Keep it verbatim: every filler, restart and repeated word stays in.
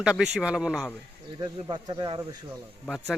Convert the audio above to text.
কোনটা বেশি ভালো মনে হবে? এটা যদি বাচ্চাটা আরো বেশি ভালো হবে। বাচ্চা।